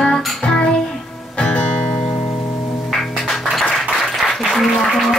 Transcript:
Bye. 조심히 가세요.